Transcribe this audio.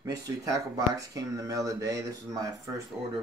Mystery tackle box came in the mail today. This is my first order.